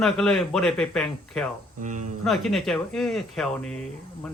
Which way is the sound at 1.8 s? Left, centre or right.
Right.